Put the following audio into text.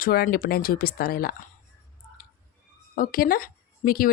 చూడండి, ఇప్పుడు నేను చూపిస్తాను ఇలా. ఓకేనా? మీకు.